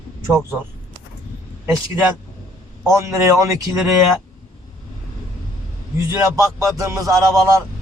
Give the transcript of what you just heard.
Çok zor. Eskiden 10 liraya, 12 liraya yüzüne bakmadığımız arabalar.